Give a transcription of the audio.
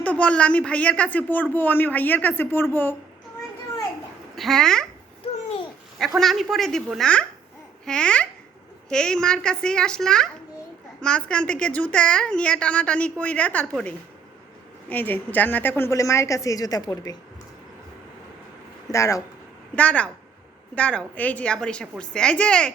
তো বললাম আমি ভাইয়ার কাছে পড়বো, আমি ভাইয়ার কাছে পড়বো। হ্যাঁ, এখন আমি পরে দিব না। হ্যাঁ, হেই মার কাছেই আসলাম, মাঝখান থেকে জুতা নিয়ে টানাটানি কইরা তারপরে এই যে জান্নাত এখন বলে মায়ের কাছে এই জুতা পরবে। দাঁড়াও দাঁড়াও দাঁড়াও, এই যে আবার এসে পড়ছে, এই যে।